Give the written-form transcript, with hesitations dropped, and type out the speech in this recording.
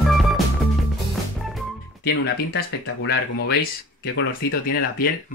Tiene una pinta espectacular, como veis, qué colorcito tiene la piel.